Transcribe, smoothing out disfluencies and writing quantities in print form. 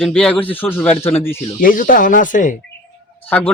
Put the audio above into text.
বিয়ে করছি, শ্বশুর বাড়ি থেকে দিছিল। এই জুতা হন আছে? থাকবো।